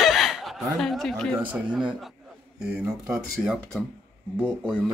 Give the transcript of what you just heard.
Ben arkadaşlar yine nokta atışı yaptım. Bu oyunda.